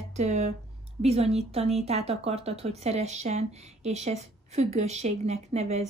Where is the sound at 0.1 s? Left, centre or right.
Right.